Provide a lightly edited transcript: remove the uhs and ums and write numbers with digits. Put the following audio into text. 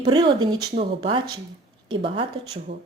Прилади нічного бачення і багато чого.